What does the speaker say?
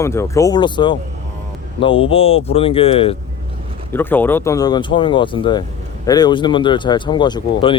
하면 돼요. 겨우 불렀어요. 나 우버 부르는 게 이렇게 어려웠던 적은 처음인 것 같은데 LA 오시는 분들 잘 참고하시고 저희는.